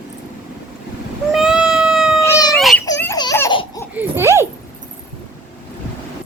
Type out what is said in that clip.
এই।